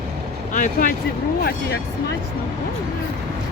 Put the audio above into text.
Ай, пальці в роті, як смачно, боже.